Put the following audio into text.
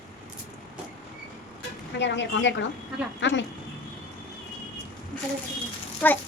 ಹಂಗೆ ಹಂಗೆ ಹಂಗೆ ಇಟ್ಕೊಡು. ಹಾಂ ಸ್ವಾಮಿ.